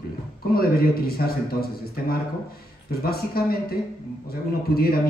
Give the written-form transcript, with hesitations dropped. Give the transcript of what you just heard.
¿Cómo debería utilizarse entonces este marco? Pues básicamente, o sea, uno pudiera